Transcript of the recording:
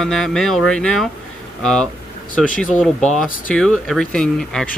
On that male right now. So she's a little boss too. Everything actually.